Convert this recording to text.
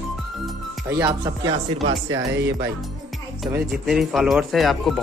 भैया आप सबके आशीर्वाद से आए ये बाइक, समझे, जितने भी फॉलोअर्स है आपको।